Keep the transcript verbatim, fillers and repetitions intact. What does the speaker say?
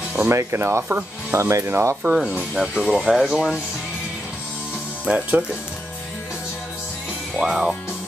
Or make an offer. I made an offer, and after a little haggling, Matt took it. Wow.